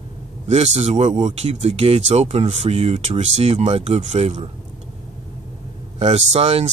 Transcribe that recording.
This is what will keep the gates open for you to receive my good favor. As signs